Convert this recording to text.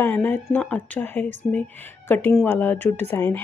है ना, इतना अच्छा है इसमें कटिंग वाला जो डिज़ाइन है।